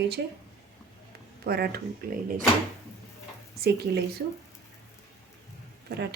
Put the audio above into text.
છે. પરાઠું લઈ લઈશું, શેકી લઈશું પરાઠા.